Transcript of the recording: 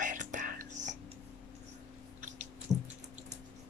Ofertas.